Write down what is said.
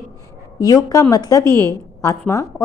योग का मतलब ही है आत्मा।